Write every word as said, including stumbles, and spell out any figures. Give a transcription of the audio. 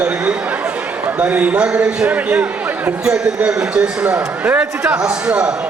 గారికి, దాని ఇనాగ్రేషన్ కి ముఖ్య అతిథిగా విచ్చేసిన రాష్ట్ర.